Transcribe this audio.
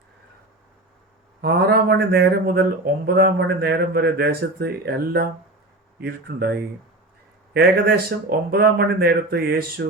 6-ാം മണി നേരം മുതൽ 9-ാം മണി നേരം വരെ ദേശത്ത് എല്ലാം ഇരുട്ടുണ്ടായി. ഏകദേശം 9-ാം മണി നേരത്ത് യേശു